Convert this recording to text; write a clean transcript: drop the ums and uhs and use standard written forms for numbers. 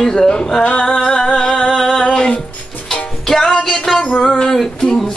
Peace of mind. Can't get no work, things.